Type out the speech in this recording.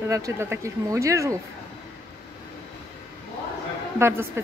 Raczej dla takich młodzieżów. Bardzo